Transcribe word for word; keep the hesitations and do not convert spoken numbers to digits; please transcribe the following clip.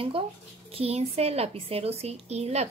Tengo quince lapiceros y, y lápices.